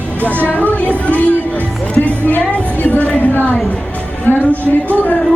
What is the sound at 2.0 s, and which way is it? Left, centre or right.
Music, left.